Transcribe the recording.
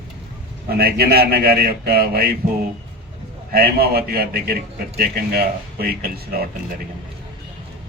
మన యజ్ఞనారాయణ గారి యొక్క వైఫ్ హైమావతి గారి దగ్గరికి ప్రత్యేకంగా పోయి కలిసి రావటం జరిగింది.